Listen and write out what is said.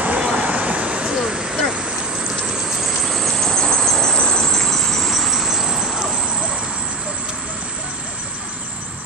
One, two, three.